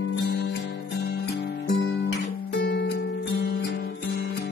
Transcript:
(no speech)